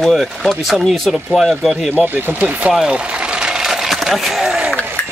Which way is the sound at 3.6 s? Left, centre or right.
Centre.